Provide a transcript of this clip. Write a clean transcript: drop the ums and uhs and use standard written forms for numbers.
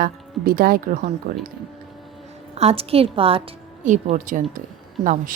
বিদায় গ্রহণ করিলেন। আজকের পাঠ এই পর্যন্তই। নমস্কার।